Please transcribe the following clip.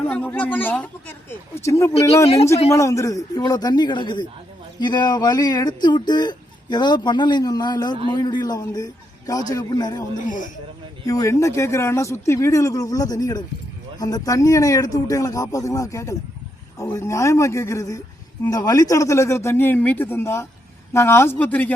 அங்கே போனீங்கன்னா சின்ன பிள்ளைலாம் நெஞ்சுக்கு மேலே வந்துடுது. இவ்வளோ தண்ணி கிடக்குது. இதை வழி எடுத்து விட்டு ஏதாவது பண்ணலைன்னு சொன்னால் எல்லாருக்கும் நோய் நொடிகள்லாம் வந்து காய்ச்சல் கப்புன்னு நிறையா வந்துடும் போல. இவங்க என்ன கேட்குறாங்கன்னா, சுற்றி வீடுகளுக்குள்ள ஃபுல்லாக தண்ணி கிடக்கு. அந்த தண்ணியை எடுத்து விட்டு எங்களை காப்பாற்றுங்களா கேட்கல. அவங்க நியாயமாக கேட்குறது, இந்த வழித்தடத்தில் இருக்கிற தண்ணியை மீட்டு தந்தால் நாங்கள் ஆஸ்பத்திரிக்கு.